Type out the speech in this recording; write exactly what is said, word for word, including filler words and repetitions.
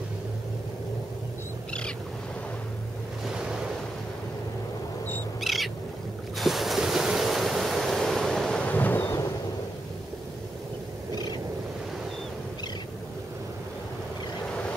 (no speech)